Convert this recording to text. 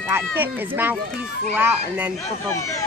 Got hit, his mouthpiece flew out, and then boom, boom.